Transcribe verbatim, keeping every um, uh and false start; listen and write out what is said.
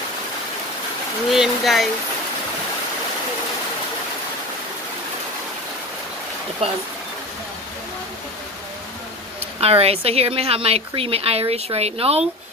Rain, guys. Pause. Alright, so here I have my creamy Irish right now.